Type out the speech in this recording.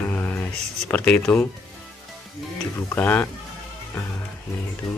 Seperti itu dibuka. Nah, itu.